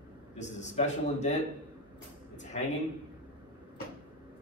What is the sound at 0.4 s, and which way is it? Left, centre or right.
Speech, left.